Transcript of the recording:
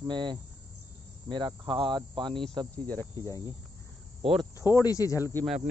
में मेरा खाद पानी सब चीज़ें रखी जाएंगी। और थोड़ी सी झलकी मैं अपनी।